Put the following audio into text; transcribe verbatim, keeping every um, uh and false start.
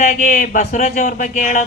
ಹಾಗೆ ಬಸವರಾಜ್ ಅವ್ರ ಬಗ್ಗೆ ಹೇಳೋದು.